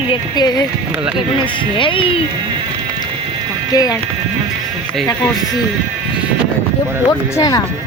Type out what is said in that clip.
দেখতে এখানে সেই তাকে চেষ্টা করছি, কেউ পড়ছে না।